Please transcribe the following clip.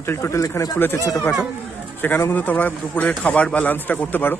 Hotel টোটেল এখানে খুলেছে ছোটোখাটো, সেখানেও কিন্তু তোমরা দুপুরের খাবার বা লাঞ্চটা করতে পারো।